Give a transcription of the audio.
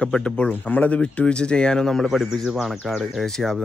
പ്പെട്ടപ്പോഴും നമ്മളത് വിട്ടുവീഴ്ച ചെയ്യാനും നമ്മളെ പഠിപ്പിച്ചത് പാണക്കാട് ശിഹാബ്.